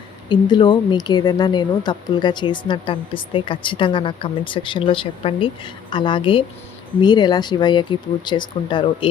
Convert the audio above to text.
ఇందులో మీకు ఏదైనా నేను తప్పులుగా చేసినట్టు అనిపిస్తే ఖచ్చితంగా నాకు కమెంట్ సెక్షన్లో చెప్పండి. అలాగే మీరు ఎలా శివయ్యకి పూజ చేసుకుంటారో, ఏ